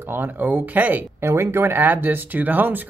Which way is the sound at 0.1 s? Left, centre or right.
Right.